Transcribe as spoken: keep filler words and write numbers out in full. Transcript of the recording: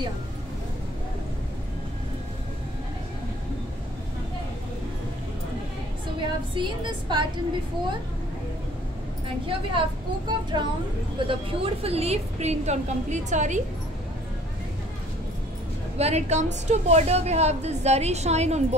So we have seen this pattern before, and here we have polka brown with a beautiful leaf print on complete saree. When it comes to border, we have this zari shine on.